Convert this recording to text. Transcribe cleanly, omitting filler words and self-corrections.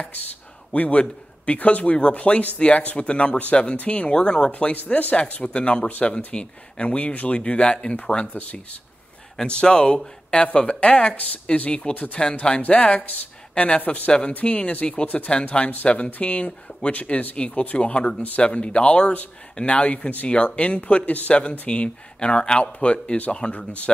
X, we would, because we replaced the x with the number 17, we're going to replace this x with the number 17. And we usually do that in parentheses. And so f of x is equal to 10 times x, and f of 17 is equal to 10 times 17, which is equal to $170. And now you can see our input is 17 and our output is 170.